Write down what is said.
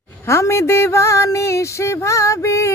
আমি দিবানিশি ভাবি।